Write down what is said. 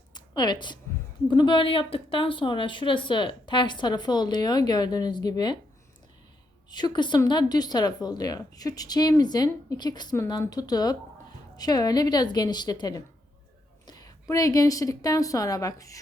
Evet. Bunu böyle yaptıktan sonra şurası ters tarafı oluyor gördüğünüz gibi. Şu kısımda düz tarafı oluyor. Şu çiçeğimizin iki kısmından tutup şöyle biraz genişletelim. Burayı genişledikten sonra bak.